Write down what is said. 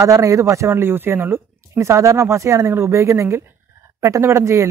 സാധാരണ ഏത് പശ വേണമെങ്കിലും യൂസ് ചെയ്യുന്നുള്ളൂ. ഇനി സാധാരണ പശയാണ് നിങ്ങൾ ഉപയോഗിക്കുന്നതെങ്കിൽ പെട്ടെന്ന് പെട്ടെന്ന് ചെയ്യല്ലേ.